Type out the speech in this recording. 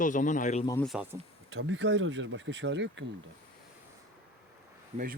O zaman ayrılmamız lazım. Tabii ki ayrılacağız. Başka çare yok ki bunda. Mecbur.